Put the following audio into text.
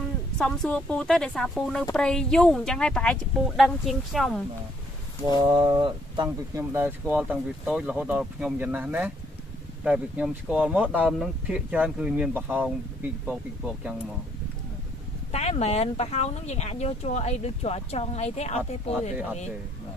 សុំសួរពូទៅដោយសារពូនៅព្រៃយូរអញ្ចឹងហើយប្រហែលជាពូដឹងជាងខ្ញុំ។ បើតាំងពីខ្ញុំដែលស្គាល់តាំងពីតូចរហូតដល់ខ្ញុំចំណាស់នេះតែពីខ្ញុំស្គាល់មកដើមហ្នឹងភាគច្រើនគឺមានប្រហោងពីពកពីពកចឹងមក។ តែមិនមែនប្រហោងហ្នឹងយើងអាចយកជ័រអីដូចជ័រចង់អីទេអត់ទេពូ? អត់ទេអត់ទេ។